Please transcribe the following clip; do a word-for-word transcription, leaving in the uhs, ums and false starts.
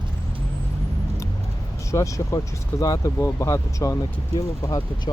Що ще хочу сказати, бо багато чого накипіло, багато чого.